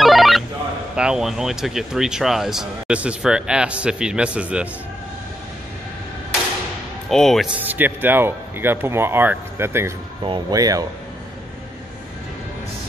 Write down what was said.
That one only took you 3 tries. This is for S if he misses this. Oh, it skipped out. You got to put more arc. That thing's going way out.